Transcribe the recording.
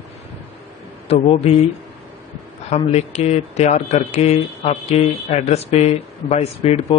तो वो भी हम लिख के तैयार करके आपके एड्रेस पे by speed post.